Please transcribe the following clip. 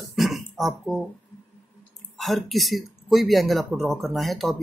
आपको हर किसी कोई भी एंगल आपको ड्रॉ करना है तो आप।